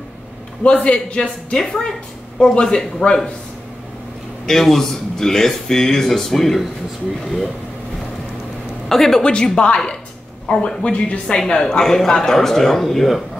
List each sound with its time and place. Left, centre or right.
0.7 s a man's voice: left
4.5 s speech: centre
8.8 s a woman's voice: centre
9.2 s a man's voice: centre